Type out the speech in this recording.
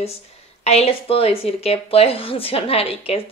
Ahí les puedo decir que puede funcionar y que está.